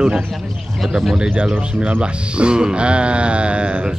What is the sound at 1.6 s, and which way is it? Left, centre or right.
Speech, right.